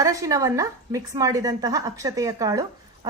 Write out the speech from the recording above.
ಅರಶಿನವನ್ನ mix ಮಾಡಿದಂತಹ ಅಕ್ಷತೆಯ ಕಾಳು.